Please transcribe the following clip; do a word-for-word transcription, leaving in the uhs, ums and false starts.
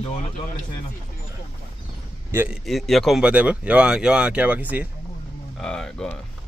Don't look down there, you know. You, you, you're comfortable? You want, you want to carry back your seat? Alright, go on.